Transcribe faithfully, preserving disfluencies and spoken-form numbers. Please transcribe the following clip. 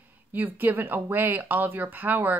You've given away all of your power.